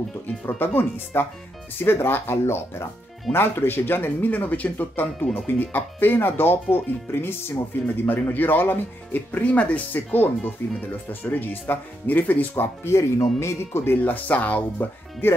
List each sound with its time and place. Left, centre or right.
0.6 s speech: left
12.8 s speech: left
14.0 s speech: left